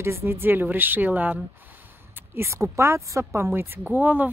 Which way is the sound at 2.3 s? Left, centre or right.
Right.